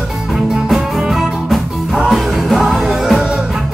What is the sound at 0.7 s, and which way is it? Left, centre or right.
Music, centre.